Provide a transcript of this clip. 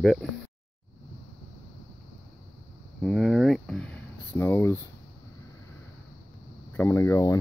Bit. Alright, snow is coming and going.